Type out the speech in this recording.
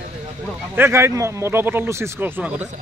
এই গাড়ীত মদৰ বটলটো চিজ কৰকচোন আগতে।